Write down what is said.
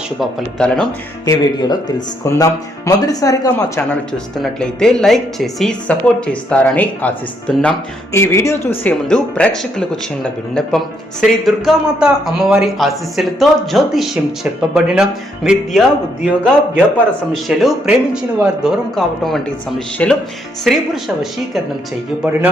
శుభ ఫలితాలను ఈ వీడియోలో తెలుసుకుందాం. మొదటిసారిగా మా ఛానల్ చూస్తున్నట్లయితే లైక్ చేసి సపోర్ట్ చేస్తారని ఆశిస్తున్నాం. ఈ వీడియో చూసే ముందు ప్రేక్షకులకు చిన్న విన్నపం. శ్రీ దుర్గామాత అమ్మవారి ఆశీస్సులతో జ్యోతిష్యం చెప్పబడిన విద్య, ఉద్యోగ, వ్యాపార సమస్యలు, ప్రేమించిన వారు దూరం కావటం వంటి సమస్యలు, స్త్రీ పురుష వశీకరణం చేయబడిన.